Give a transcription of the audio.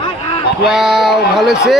Wow, ভালো হয়েছে।